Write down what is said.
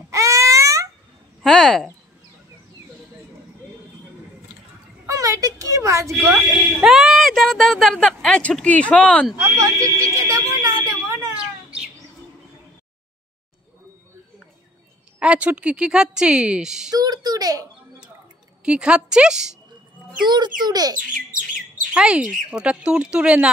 হ্যাঁ। এটা কি মাছ গো? এই দাঁড়া দাঁড়া দাঁড়া দাঁড়া, এই ছুটকি শোন। দেবো না, দেবো না। এই ছুটকি কি খাচ্ছিস? তুরতুরে। কি খাচ্ছিস? তুরতুরে। এই ওটা তুরতুরে না।